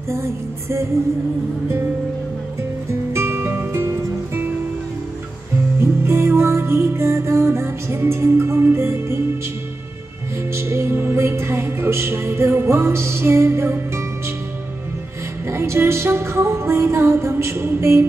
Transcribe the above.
的影子。你给我一个到那片天空的地址，只因为太高摔得我血流不止，带着伤口回到当初被。